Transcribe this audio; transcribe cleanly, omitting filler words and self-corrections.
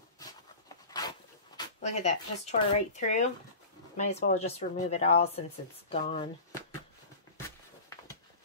Look at that, just tore right through. Might as well just remove it all since it's gone.